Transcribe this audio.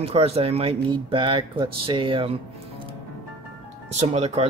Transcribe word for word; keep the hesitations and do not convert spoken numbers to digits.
Cards that I might need back, let's say um, some other cards.